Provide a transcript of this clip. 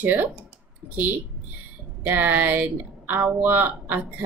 Okey. Dan awak akan